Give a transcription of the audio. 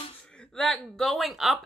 That going up.